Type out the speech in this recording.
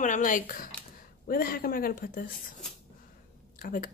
And I'm like, where the heck am I gonna put this? I have like